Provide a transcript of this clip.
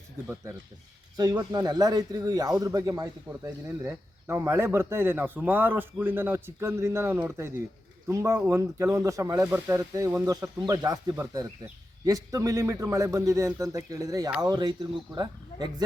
ಪರಿಸ್ಥಿತಿ ಬರ್ತಾ ಇರುತ್ತೆ. ಸೊ ಇವತ್ತು ನಾನು ಎಲ್ಲ ರೈತರಿಗೂ ಯಾವುದ್ರ ಬಗ್ಗೆ ಮಾಹಿತಿ ಕೊಡ್ತಾ ಇದ್ದೀನಿ ಅಂದರೆ, ನಾವು ಮಳೆ ಬರ್ತಾ ಇದೆ, ನಾವು ಸುಮಾರು ವರ್ಷಗಳಿಂದ ನಾವು ಚಿಕ್ಕಂದ್ರಿಂದ ನಾವು ನೋಡ್ತಾ ಇದ್ದೀವಿ. ತುಂಬ ಕೆಲವೊಂದು ವರ್ಷ ಮಳೆ ಬರ್ತಾ ಇರುತ್ತೆ, ಒಂದು ವರ್ಷ ತುಂಬ ಜಾಸ್ತಿ ಬರ್ತಾ ಇರುತ್ತೆ. ಎಷ್ಟು ಮಿಲಿಮೀಟ್ರ್ ಮಳೆ ಬಂದಿದೆ ಅಂತಂತ ಕೇಳಿದರೆ ಯಾವ ರೈತರಿಗೂ ಕೂಡ ಎಕ್ಸಾಕ್ಟ್.